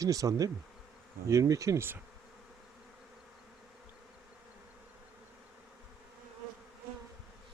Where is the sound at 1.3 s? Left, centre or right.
Right.